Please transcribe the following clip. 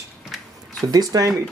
So this time it